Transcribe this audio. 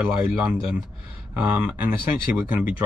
Hello London, and essentially we're going to be